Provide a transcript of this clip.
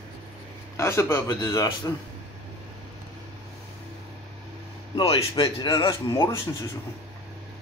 That's a bit of a disaster. Not expected that. That's Morrison's as well.